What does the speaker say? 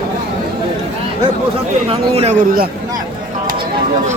75 ভাঙবো না গরু যা।